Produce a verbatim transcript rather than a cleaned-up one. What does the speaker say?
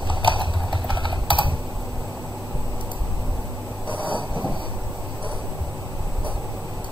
(no speech)